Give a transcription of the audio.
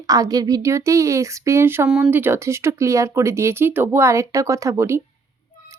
আগের ভিডিওতেই এই এক্সপিরিয়েন্স সম্বন্ধে যথেষ্ট ক্লিয়ার করে দিয়েছি, তবু আরেকটা কথা বলি।